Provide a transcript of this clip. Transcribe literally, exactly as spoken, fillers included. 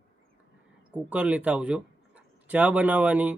Cooker લેતા આવજો. ચા બનાવવાની.